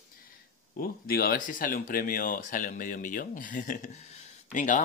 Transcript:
Digo, a ver si sale un premio, sale un medio millón. Venga, vamos.